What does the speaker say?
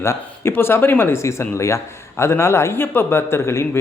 தான். இப்போ சபரிமலை சீசன் இல்லையா, அதனால ஐயப்ப பக்தர்களின்.